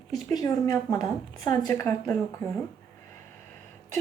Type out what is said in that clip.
Hiçbir yorum yapmadan sadece kartları okuyorum.